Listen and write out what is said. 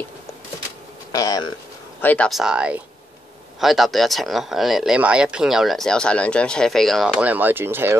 可以搭晒，可以搭到一程咯。你買一編有晒兩張車飛㗎啦嘛，咁你咪可以轉車咯。